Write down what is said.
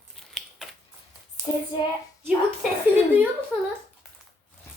Sizce Cıvık sesini duyuyor musunuz?